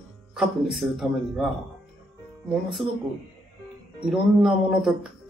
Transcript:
核にするためには、ものすごくいろんなものと。